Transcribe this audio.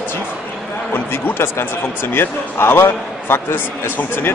Und wie gut das Ganze funktioniert. Aber Fakt ist, es funktioniert.